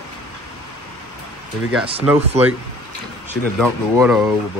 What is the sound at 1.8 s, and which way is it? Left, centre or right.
Speech, centre.